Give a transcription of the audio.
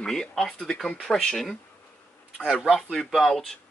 Me after the compression, roughly about